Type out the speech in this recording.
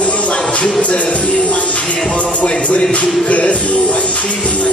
Like Judas, me and my jam, hold on, wait, what it do, cuz? White teeth.